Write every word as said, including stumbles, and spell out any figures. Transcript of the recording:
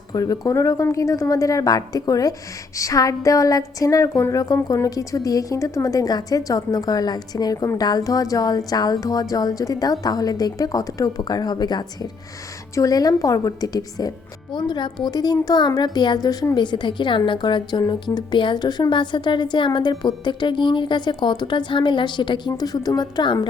করবে। কোনো রকম কিন্তু তোমাদের আর বাড়তি করে সার দেওয়া লাগছে না, আর কোনো রকম কোনো কিছু দিয়ে কিন্তু তোমাদের গাছের যত্ন করা লাগছে না। এরকম ডাল ধোয়া জল, চাল ধোয়া জল যদি দাও তাহলে দেখবে কতটা উপকার হবে গাছের। চলে এলাম পরবর্তী টিপসে। বন্ধুরা, প্রতিদিন তো আমরা পেঁয়াজ রসুন বেছে থাকি রান্না করার জন্য, কিন্তু পেঁয়াজ রসুন বাছাটার যে আমাদের প্রত্যেকটা গৃহিণীর কাছে কতটা ঝামেলা সেটা কিন্তু শুধুমাত্র আমরা।